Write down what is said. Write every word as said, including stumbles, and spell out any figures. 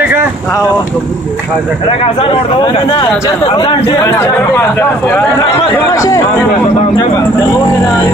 اذان ورته وکړه. اذان.